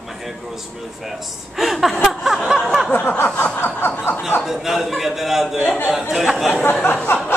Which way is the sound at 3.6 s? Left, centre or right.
Left.